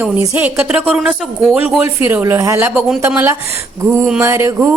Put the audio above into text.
Mayonnaise हे एकत्र करून असं गोल गोल फिरवलं. ह्याला बघून तर मला घुमर.